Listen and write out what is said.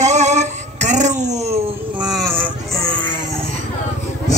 Karung.